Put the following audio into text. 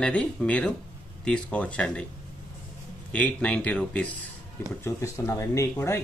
అనేది మీరు తీసుకోవచ్చండి. 890 రూపీస్. ఇప్పుడు చూపిస్తున్నవన్నీ కూడా.